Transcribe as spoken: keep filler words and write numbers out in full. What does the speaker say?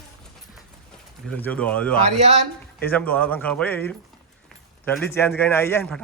જો દોડો જો આવે. આર્યન. એ જેમ દોડો તને ખબર પડે, એ જલ્દી ચેન્જ કરીને આવી જાય ને ફટાફટ.